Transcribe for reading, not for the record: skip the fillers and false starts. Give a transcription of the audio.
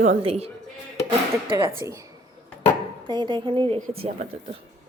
জল দিই প্রত্যেকটা গাছেই, তাই এটা এখানেই রেখেছি আপাতত।